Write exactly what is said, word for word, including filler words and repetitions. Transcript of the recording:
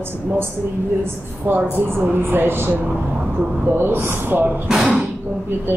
Mostly used for visualization purpose, for computer.